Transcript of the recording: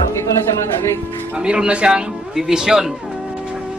Ito na siya mga ka-agri. Meron na siyang division.